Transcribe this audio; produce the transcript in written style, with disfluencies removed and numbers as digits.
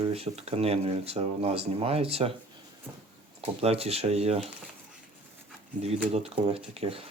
Ось тканиною. Це вона знімається. В комплекті ще є дві додаткових таких.